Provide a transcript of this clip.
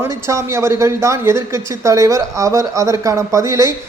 பழனிசாமி அவர்கள் தான் எதிர்க்கட்சி தலைவர். அவர் அதற்கான பதிலை